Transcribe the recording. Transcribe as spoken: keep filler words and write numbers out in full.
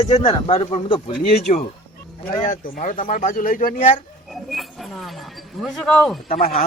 છે ને રમવાનું પણ હું તો ભૂલી ગયો. અરે યાર, તમારો તમારી બાજુ લઈ જો ને યાર. ના ના, હું શું કહું? તમારે.